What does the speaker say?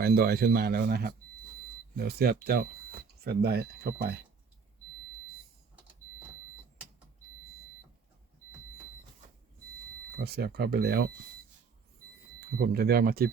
Android ขึ้นมาแล้วนะครับ เดี๋ยวเสียบเจ้าแฟลชไดรฟ์เข้าไป ก็เสียบเข้าไปแล้ว ผมจะเลือกมาที่